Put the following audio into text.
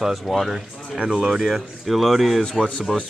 Water and Elodia. The Elodia is what's supposed to